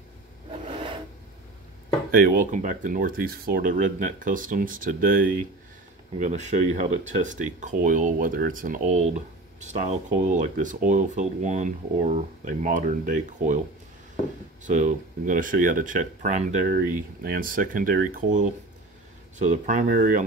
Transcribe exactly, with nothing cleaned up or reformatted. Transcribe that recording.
Hey, welcome back to Northeast Florida Redneck Customs. Today I'm gonna show you how to test a coil, whether it's an old style coil like this oil-filled one or a modern day coil. So I'm gonna show you how to check primary and secondary coil. So the primary on